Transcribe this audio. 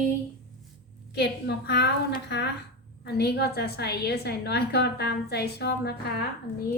เกล็ดมะพร้าวนะคะ อันนี้ก็จะใส่เยอะใส่น้อยก็ตามใจชอบนะคะ อันนี้